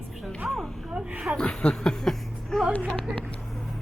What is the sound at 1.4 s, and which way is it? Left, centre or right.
Speech, centre.